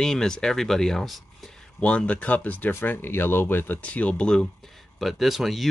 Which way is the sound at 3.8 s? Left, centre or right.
Left.